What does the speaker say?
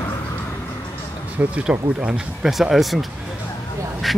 Das hört sich doch gut an. Besser als ein